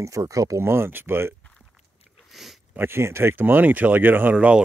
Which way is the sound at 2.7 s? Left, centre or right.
Right.